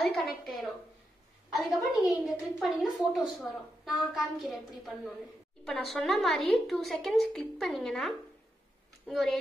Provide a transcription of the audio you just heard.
அது கனெக்ட் ஆயிரும். அதுக்கப்புறம் நீங்கள் இங்கே கிளிக் பண்ணீங்கன்னா ஃபோட்டோஸ் வரும். நான் காமிக்கிறேன் எப்படி பண்ணணும்னு. இப்போ நான் சொன்ன மாதிரி 2 செகண்ட்ஸ் கிளிக் பண்ணீங்கன்னா இங்கே ஒரு